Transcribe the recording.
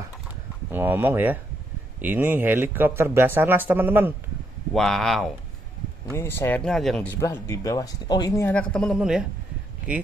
Ngomong ya. Ini helikopter Basarnas teman-teman. Wow. Ini sayapnya ada yang di sebelah di bawah sini. Oh, ini ada teman-teman ya.